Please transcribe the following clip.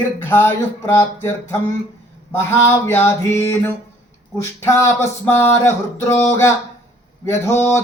దీర్ఘాయుః ప్రాప్త్యర్థం మహావ్యాధీన్ కుష్ఠాపస్మార హృద్రోగ.